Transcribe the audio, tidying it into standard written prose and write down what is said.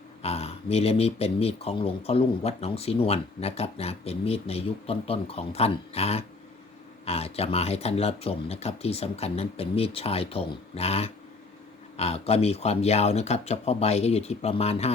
มีดเล่มนี้เป็นมีดของหลวงพ่อลุ่งวัดหนองสีนวลนะครับนะเป็นมีดในยุคต้นๆของท่านนะ จะมาให้ท่านรับชมนะครับที่สำคัญนั้นเป็นมีดชายธงนะ ก็มีความยาวนะครับเฉพาะใบก็อยู่ที่ประมาณ